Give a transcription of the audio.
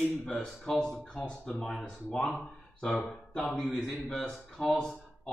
Inverse cos, the cos to the minus 1. So W is inverse cos.